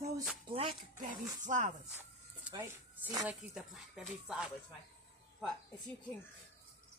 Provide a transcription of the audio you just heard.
Those blackberry flowers, right? See, like the blackberry flowers, right? But if you can.